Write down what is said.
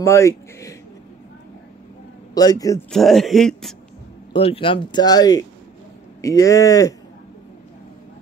Mic. Like it's tight. Like I'm tight. Yeah.